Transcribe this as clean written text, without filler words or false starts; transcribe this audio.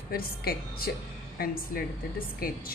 ഒരു sketch പെൻസിലെടുത്തിട്ട് sketch.